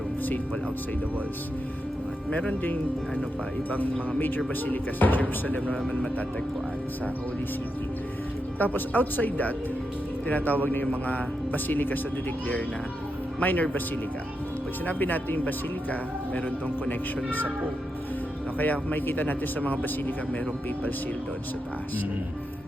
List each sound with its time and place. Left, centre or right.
4.6 s speech: left
8.5 s speech: left
13.4 s speech: left
14.8 s speech: left
18.6 s speech: left